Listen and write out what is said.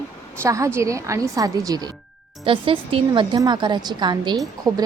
शहाजिरे आणि साधे जिरे, तसेच 3 मध्यम आकाराचे कांदे, खोबरे.